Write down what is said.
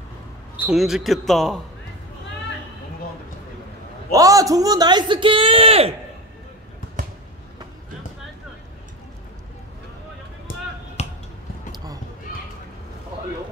정직했다. 와, 종문 나이스 킥!